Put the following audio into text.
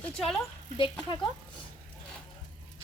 তো চলো দেখতে থাকো।